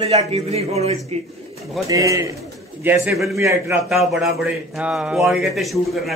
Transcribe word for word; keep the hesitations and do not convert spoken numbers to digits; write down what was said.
जाके इतनी खोलो इसकी। बहुत ते जैसे फिल्मी एक्टर आता बड़ा बड़े, हाँ। वो आगे कहते शूट करना।